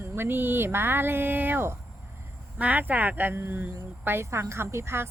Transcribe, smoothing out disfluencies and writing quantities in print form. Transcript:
มื้อนี้มาแล้ว มาจากอันไปฟังคำพิพาก